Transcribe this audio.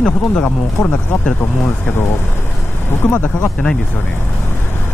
のほとんどがもうコロナかかってると思うんですけど、僕まだかかってないんですよね。